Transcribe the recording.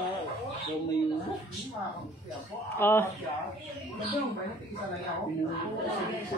Daw may yumo. Oh.